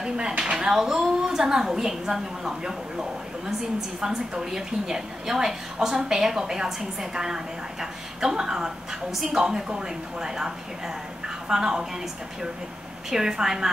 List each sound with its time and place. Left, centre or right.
0.3 s a woman's voice: right
13.1 s a woman's voice: centre